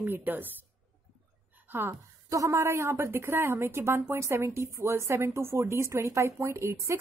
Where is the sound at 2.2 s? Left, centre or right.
Right.